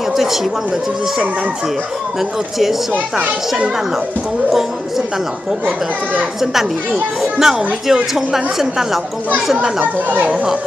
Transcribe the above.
最期望的就是圣诞节能够接受到圣诞老公公、圣诞老婆婆的这个圣诞礼物，那我们就充当圣诞老公公、圣诞老婆婆哈。